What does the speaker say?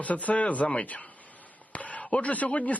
Все це за мить. Отже, сьогодні.